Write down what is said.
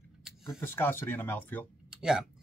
Good viscosity in the mouthfeel. Yeah.